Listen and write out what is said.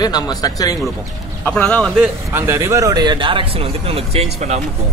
நம்ம ஸ்ட்ரக்சரையும் கொடுப்போம். அப்படின்னா தான் வந்து அந்த ரிவரோடைய டைரக்ஷன் வந்துட்டு நமக்கு சேஞ்ச் பண்ணாமல் போகும்.